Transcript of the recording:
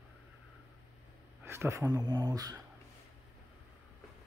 Stuff on the walls.